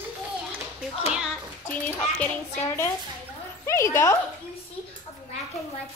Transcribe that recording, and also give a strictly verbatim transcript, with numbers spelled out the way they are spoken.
You can't. Do you need help getting started? There you go. If you see a black and white